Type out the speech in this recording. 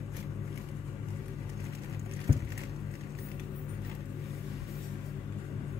(no speech)